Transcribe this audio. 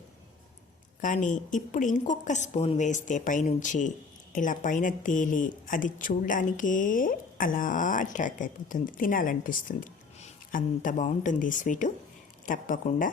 కానీ ఇప్పుడు ఇంకొక స్పూన్ వేస్తే పైనుంచి ఇలా పైన తేలి అది చూడడానికే అలా అట్రాక్ట్ అయిపోతుంది, తినాలనిపిస్తుంది. అంత బాగుంటుంది స్వీటు. తప్పకుండా.